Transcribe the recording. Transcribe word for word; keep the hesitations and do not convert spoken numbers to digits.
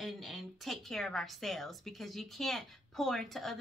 And, and take care of ourselves, because you can't pour into other